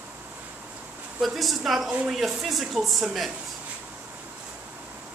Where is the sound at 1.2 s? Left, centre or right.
Centre.